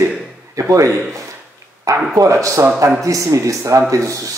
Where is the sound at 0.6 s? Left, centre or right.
Right.